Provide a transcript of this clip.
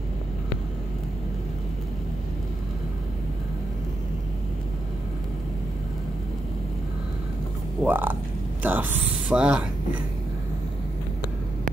What the fuck?